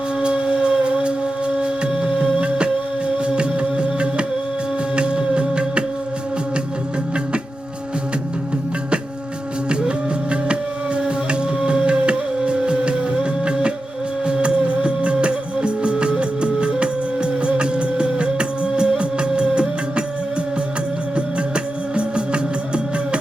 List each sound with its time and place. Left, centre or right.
0.2 s music: right
10.5 s music: right
21.2 s music: right